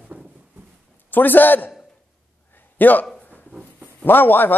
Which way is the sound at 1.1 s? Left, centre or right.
Left.